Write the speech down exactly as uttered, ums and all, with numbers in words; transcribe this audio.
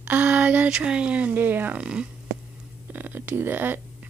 Uh, I gotta try and, um, uh, do that.